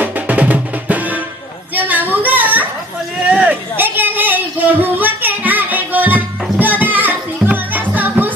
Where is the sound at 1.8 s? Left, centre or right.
Right.